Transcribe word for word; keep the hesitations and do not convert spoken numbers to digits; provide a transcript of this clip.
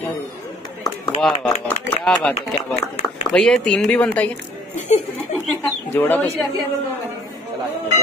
वाह वाह वाह, क्या बात है, क्या बात है भैया। ये तीन भी बनता है क्या? जोड़ा बस।